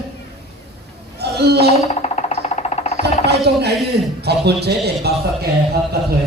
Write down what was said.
เรา จะไปตรงไหนดี ขอบคุณเจ๊เอกบางสแกครับกระเทย